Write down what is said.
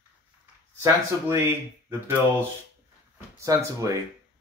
Sensibly, the Bills, sensibly,